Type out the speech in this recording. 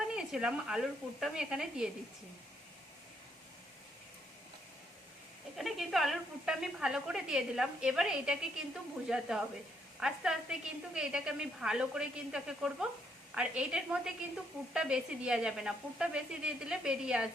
বানিয়েছিলাম আলুর পুরটা আমি এখানে দিয়ে দিচ্ছি। এখানে কিন্তু আলুর পুরটা আমি ভালো করে দিয়ে দিলাম। এবারে এটাকে কিন্তু বুঝাতে হবে আস্তে আস্তে, কিন্তু এটাকে আমি ভালো করে কিন্তু একে করব। আর এইটার মধ্যে কিন্তু পুরটা বেশি দেওয়া যাবে না, পুরটা বেশি দিয়ে দিলে বেরিয়ে আসবে।